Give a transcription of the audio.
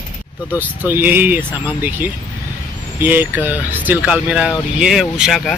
तो दोस्तों यही है सामान, देखिए ये एक स्टील का अलमीरा है और ये है उषा का।